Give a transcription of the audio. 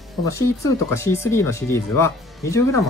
この C2 とか C3 のシリーズは 20g